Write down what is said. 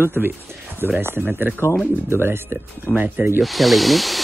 Vi dovreste mettere comodi, dovreste mettere gli occhialini.